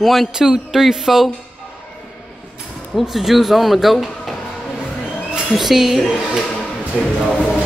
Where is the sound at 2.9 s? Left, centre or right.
Centre.